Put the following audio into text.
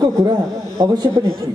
कुरा अवश्य पनि ठिक।